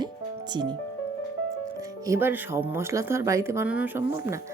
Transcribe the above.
চিনি। এবার সব মশলা তো আর বাড়িতে বানানো সম্ভব না।